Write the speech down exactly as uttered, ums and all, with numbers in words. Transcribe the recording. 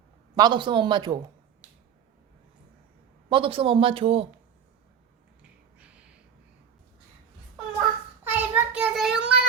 맛없으면 엄마 줘. 맛없으면 엄마 줘. 엄마, 발 벗겨서.